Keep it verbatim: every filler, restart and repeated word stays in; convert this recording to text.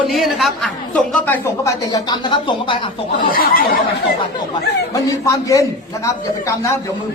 นี้นะครับอ่ะส่งเข้าไปส่งเข้าไปแต่อย่ากำนะครับ ส่งเข้าไปอ่ะส่งเข้าไปส่งเข้าไปส่งไปส่งไปมันมีความเย็นนะครับ อย่าไปกำนะเดี๋ยวมือ